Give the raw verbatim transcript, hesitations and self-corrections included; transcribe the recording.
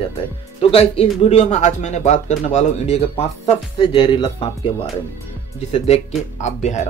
जाता है। तो गाइस इस वीडियो में आज मैंने बात करने वाला हूँ इंडिया के पांच सबसे जहरीला सांप के बारे में, जिसे देख के आप भी हैरान।